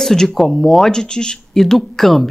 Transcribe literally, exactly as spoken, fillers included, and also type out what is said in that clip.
De commodities e do câmbio.